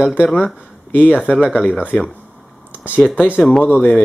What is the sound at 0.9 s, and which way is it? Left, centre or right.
Speech, left.